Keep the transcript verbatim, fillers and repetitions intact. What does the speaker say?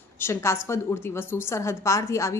શંકાસ્પદ ઉડતી વસ્તુ સરહદ પારથી આવી.